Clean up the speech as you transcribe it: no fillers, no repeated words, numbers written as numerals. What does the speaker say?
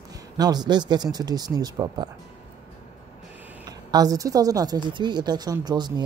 Now let's get into this news proper. As the 2023 election draws near,